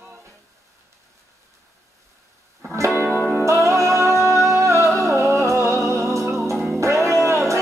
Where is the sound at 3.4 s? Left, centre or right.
Right.